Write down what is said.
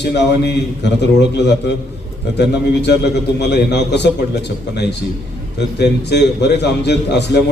नावाने खरं तर ओळखलं जातं. तर त्यांना मी विचारलं की तुम्हाला हे नाव कसं पडलं 5680, तर त्यांचे बरेच आमचे असल्यामुळे.